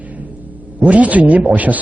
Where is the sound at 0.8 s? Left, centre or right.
Right.